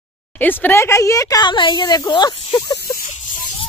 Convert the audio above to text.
Spray का ये काम है, ये देखो।